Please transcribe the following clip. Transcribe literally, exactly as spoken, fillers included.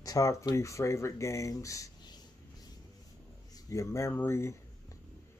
Top three favorite games, your memory.